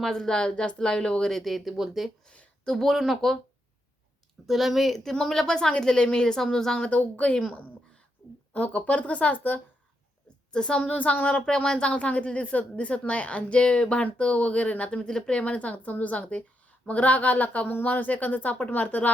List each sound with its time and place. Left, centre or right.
0.0 s a woman's voice: centre
1.3 s speech: centre
2.2 s a sound: left
2.7 s speech: centre
4.4 s a woman's voice: centre; by 7.4 s left
8.5 s a woman's voice: left
10.5 s a woman's voice: centre; by 19.1 s left